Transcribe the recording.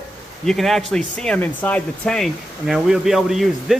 You can actually see them inside the tank, and then we'll be able to use this.